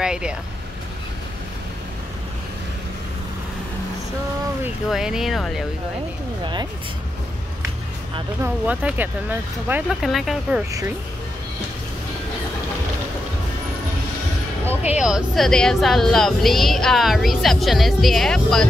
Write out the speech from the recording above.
Right there. So we going in, all we going in. Right. I don't know what I get them. It's why it looking like a grocery. Okay, yo, so there's a lovely receptionist there, but